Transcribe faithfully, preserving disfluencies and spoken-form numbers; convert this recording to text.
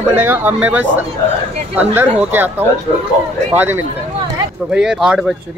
पड़ेगा। अब मैं बस अंदर होके आता हूँ, बाद में मिलते हैं। तो भैया आठ बज चुके।